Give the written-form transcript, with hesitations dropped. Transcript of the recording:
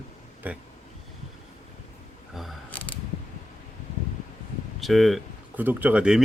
100. 제 구독자가 4명.